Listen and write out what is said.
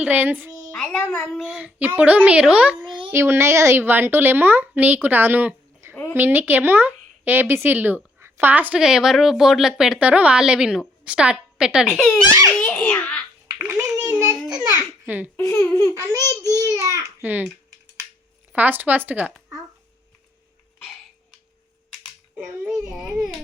Children's. Hello mummy. ఇప్పుడు మీరు ఇవి ఉన్నాయి కదా, ఇవి వంటలేమో నీకు నాను, మిన్నికేమో ఏబిసిలు. ఫాస్ట్గా ఎవరు బోర్డులకు పెడతారో వాళ్ళే విన్ను. స్టార్ట్, పెట్టండి. ఫాస్ట్ ఫాస్ట్గా.